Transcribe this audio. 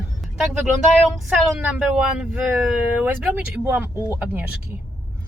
Tak wyglądają. Salon number one w West Bromwich i byłam u Agnieszki.